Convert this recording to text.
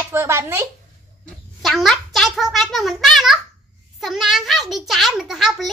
ធ្វើបែបនេះ ចាំម៉េចចែធ្វើបែបនេះមិនបានហ៎សំណាងឲ្យឌីចែមិនទៅហៅប៉ូលី។